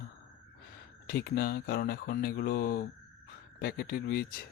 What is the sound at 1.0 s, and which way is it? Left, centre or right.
Speech, left.